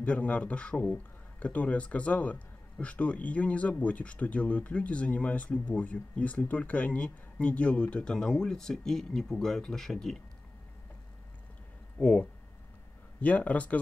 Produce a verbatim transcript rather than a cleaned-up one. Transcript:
Бернарда Шоу, которая сказала, что ее не заботит, что делают люди, занимаясь любовью, если только они не делают это на улице и не пугают лошадей. О. Я рассказал.